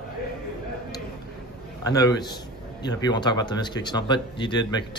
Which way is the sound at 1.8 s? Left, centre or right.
Centre.